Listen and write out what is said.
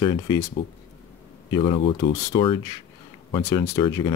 You're in Facebook, you're going to go to storage. Once you're in storage, you're going